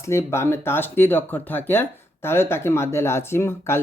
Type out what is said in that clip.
বামে তাসদিদ অক্ষর থাকে তাহলে তাকে মাদ্দে লাজিম।